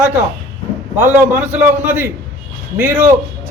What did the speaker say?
వాళ్ళ మనసులో ఉన్నది మీరు.